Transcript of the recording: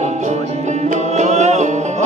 ধন্য।